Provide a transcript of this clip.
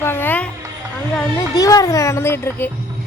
அங்கே வந்து தீபாராதனை நடந்துக்கிட்டு இருக்கு.